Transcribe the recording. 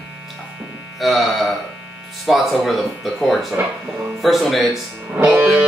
Spots over the chord. So first one it's open.